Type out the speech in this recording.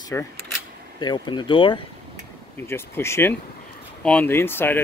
They open the door and just push in. On the inside.